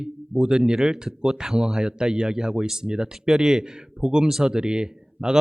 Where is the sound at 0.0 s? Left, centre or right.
Right.